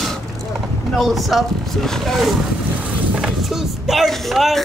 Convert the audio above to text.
You know what's up? Too sturdy. Too sturdy, right?